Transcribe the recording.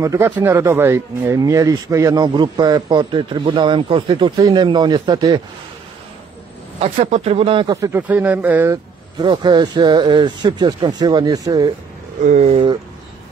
Edukacji Narodowej. Mieliśmy jedną grupę pod Trybunałem Konstytucyjnym. No niestety akcja pod Trybunałem Konstytucyjnym trochę się szybciej skończyła niż